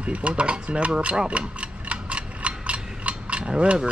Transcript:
People, that's never a problem. However,